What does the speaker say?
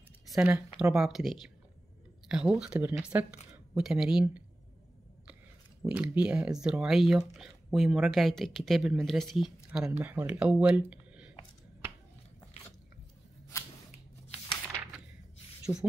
سنة رابعة ابتدائي. أهو اختبر نفسك وتمارين والبيئة الزراعية ومراجعة الكتاب المدرسي على المحور الأول. شوفوا.